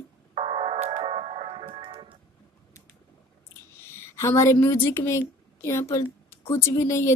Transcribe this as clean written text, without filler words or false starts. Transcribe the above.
हमारे म्यूजिक में यहाँ पर कुछ भी नहीं है।